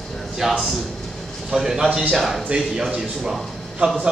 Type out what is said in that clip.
加4。同学，那接下来这一题要结束了，它不是要。